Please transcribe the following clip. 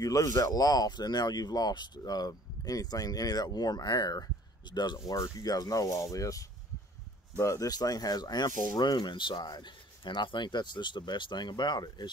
You lose that loft, and now you've lost anything, any of that warm air. This doesn't work. You guys know all this. But this thing has ample room inside, and I think that's just the best thing about it.